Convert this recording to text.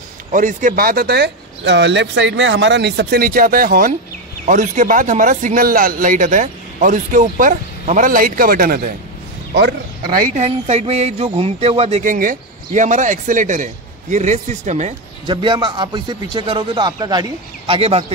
और इसके बाद आता है लेफ्ट साइड में हमारा सबसे नीचे आता है हॉर्न, और उसके बाद हमारा सिग्नल लाइट आता है, और उसके ऊपर हमारा लाइट का बटन आता है। और right hand side में ये जो घूमते हुआ देखेंगे ये हमारा एक्सेलेटर है, ये रेस सिस्टम है। जब भी आप इसे पीछे करोगे तो आपका गाड़ी आगे भागते।